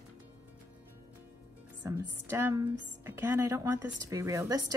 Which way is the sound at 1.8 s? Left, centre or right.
Centre.